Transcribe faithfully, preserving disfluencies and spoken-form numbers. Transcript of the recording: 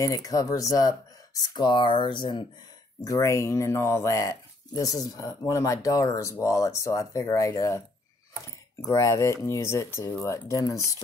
And it covers up scars and grain and all that. This is one of my daughter's wallets, so I figure I'd uh, grab it and use it to uh, demonstrate.